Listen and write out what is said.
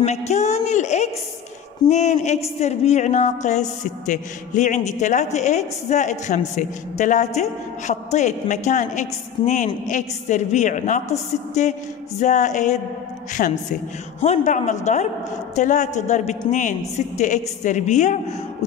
مكان ال x 2 x تربيع ناقص 6، اللي عندي 3 x زائد 5، 3 حطيت مكان x 2 x تربيع ناقص 6 زائد 5. هون بعمل ضرب، 3 ضرب 2 6 x تربيع.